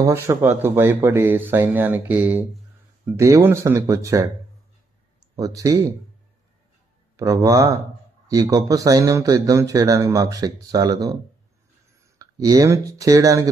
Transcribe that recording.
యెహోషాపాతు భయపడి సైన్యానికి దేవుని సన్నిధికి వచ్చాడు. వచ్చి, ప్రభా, ఈ గొప్ప సైన్యంతో యుద్ధం చేయడానికి మాకు శక్తి చాలదు, ఏమి చేయడానికి